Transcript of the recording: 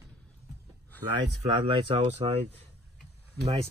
Lights, floodlights outside. Nice.